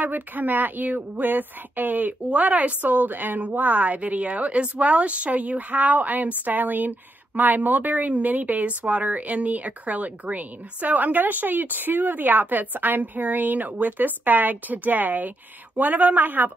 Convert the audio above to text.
I would come at you with a what I sold and why video, as well as show you how I am styling my Mulberry Mini Bayswater in the acrylic green. So I'm going to show you two of the outfits I'm pairing with this bag today. One of them I have